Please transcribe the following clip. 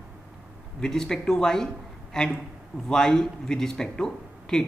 with respect to y and y with respect to theta.